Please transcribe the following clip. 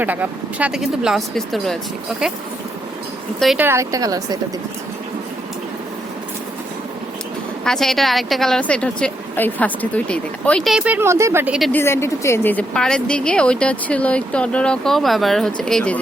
টাকা, সাথে কিন্তু ব্লাউজ পিস তো রয়েছে। ওকে, তো এটার আরেকটা কালার আছে, এটা দেখছি। আচ্ছা, এটার আরেকটা কালার আছে, এটা হচ্ছে ওই ফার্স্টে তো ওইটাই দেখ, ওই টাইপের মধ্যে, বাট এটা ডিজাইনটা একটু চেঞ্জ হয়েছে। পাড়ের দিকে ওইটা ছিল একটু অন্যরকম, আবার হচ্ছে এই যে।